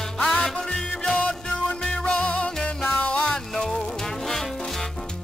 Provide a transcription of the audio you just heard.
I believe you're doing me wrong, and now I know.